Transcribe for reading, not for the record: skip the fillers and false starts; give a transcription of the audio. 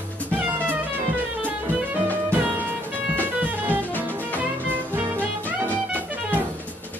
(no speech)